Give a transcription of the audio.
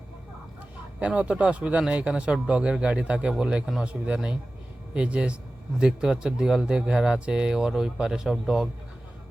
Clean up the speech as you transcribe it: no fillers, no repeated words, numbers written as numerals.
কেন অতটা অসুবিধা নেই, এখানে সব ডগের গাড়ি থাকে বলে এখানে অসুবিধা নেই। এই যে দেখতে পাচ্ছ দেওয়াল দিয়ে ঘেরা আছে, ওর ওই পারে সব ডগ।